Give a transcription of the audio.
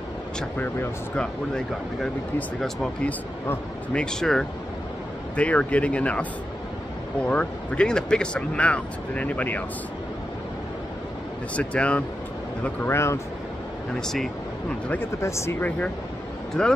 Check what everybody else has got. What do they got? They got a big piece, they got a small piece. Oh, to make sure they are getting enough, or they're getting the biggest amount than anybody else. They sit down, they look around, and they see, did I get the best seat right here? Did that